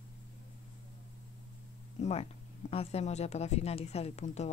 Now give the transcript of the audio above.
Bueno, hacemos ya para finalizar el punto.